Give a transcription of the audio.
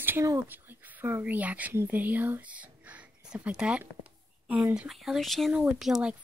This channel will be like for reaction videos and stuff like that. And my other channel would be like